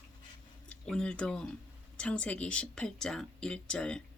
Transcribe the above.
오늘도 창세기 18장 1절.